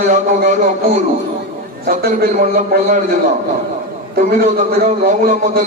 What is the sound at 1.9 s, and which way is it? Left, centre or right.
Speech, right.